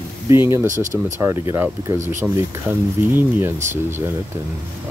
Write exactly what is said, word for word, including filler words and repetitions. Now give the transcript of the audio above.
Being in the system, it's hard to get out because there's so many conveniences in it, and